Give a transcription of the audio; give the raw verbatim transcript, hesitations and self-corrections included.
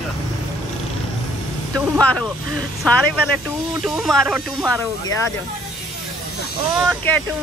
To मारो सारे, पहले to to मारो, टू मारो हो गया। आ जाओ, ओके टू।